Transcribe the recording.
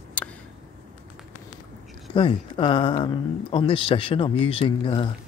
Okay, on this session I'm using